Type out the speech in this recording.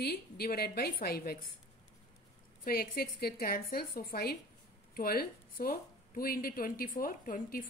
Divided by 5x. So x x get cancelled. So 5 12. So 2 into 24, 24.